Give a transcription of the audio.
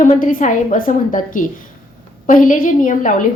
मुख्यमंत्री साहेब असं म्हणतात की पहिले जे नियम लावले.